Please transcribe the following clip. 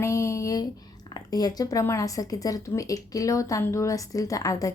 आणि याचं प्रमाण असं की जर तुम्ही 1 किलो तांदूळ असतील तर अर्धा.